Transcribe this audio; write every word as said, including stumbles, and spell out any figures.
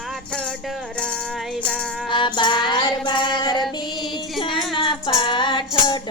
પાઠ ડરાવ્યા. બાર બાર બીજના પાઠ.